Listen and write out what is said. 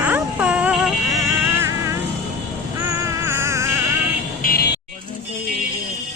Apa?